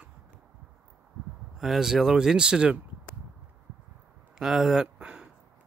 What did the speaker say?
Ayaziḍ-iw d ineslem. Hada.